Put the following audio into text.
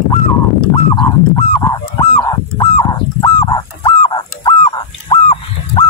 (no speech)